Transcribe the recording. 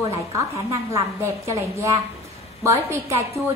Lại có khả năng làm đẹp cho làn da. Bởi vì cà chua.